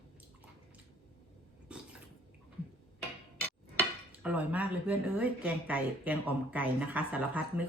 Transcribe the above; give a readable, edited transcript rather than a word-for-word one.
อร่อยมากเลยเพื่อนเอ้ยแกงไก่แกงอ่อมไก่นะคะ สารพัดนึก